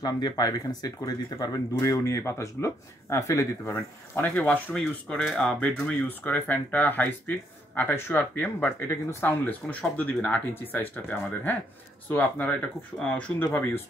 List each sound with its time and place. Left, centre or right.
0.0 s speech: left
3.7 s speech: left
4.7 s speech: centre; by 13.8 s left